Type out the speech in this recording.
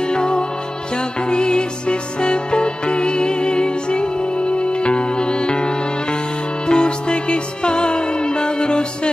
Ποια βρύση σε ποτίζει, που στέκεις πάντα.